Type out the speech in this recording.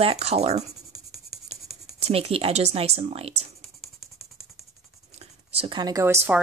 That color to make the edges nice and light. So kind of go as far